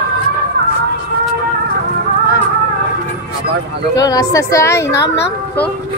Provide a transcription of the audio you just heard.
আবার ভালো। চল আস্তে আস্তে আয়, নাম নাম চল।